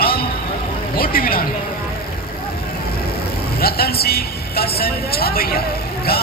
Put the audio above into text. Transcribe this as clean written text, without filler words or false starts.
મોટી વિરાણી. રતનસિંહ કરસન છાભૈયા.